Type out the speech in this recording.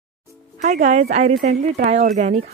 Hi guys, I recently try organic.